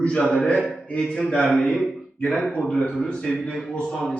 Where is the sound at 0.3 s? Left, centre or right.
Centre.